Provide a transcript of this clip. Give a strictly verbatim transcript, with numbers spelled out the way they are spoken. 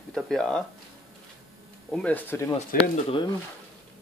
Mit der P A, um es zu demonstrieren da drüben.